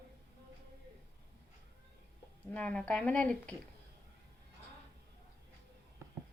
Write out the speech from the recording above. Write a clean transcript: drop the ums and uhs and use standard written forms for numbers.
नाना काय म्हणालेत की?